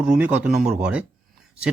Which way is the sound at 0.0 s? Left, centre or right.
Centre.